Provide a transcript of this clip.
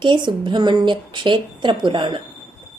Subrahmanya ಕ್ಷೇತ್ರ ಪುರಾಣ.